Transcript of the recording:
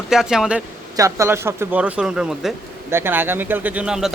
আছে আমাদের চারতলার সবচেয়ে বড় শোরুমটার মধ্যে। দেখেন আগামীকালকের জন্য আমরা।